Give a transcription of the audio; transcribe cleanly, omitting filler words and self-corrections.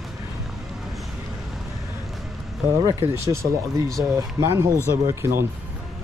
I reckon it's just a lot of these manholes they're working on.